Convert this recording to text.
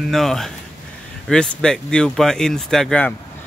No. Respect due on Instagram.